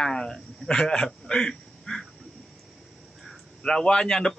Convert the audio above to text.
Ra qua nhà.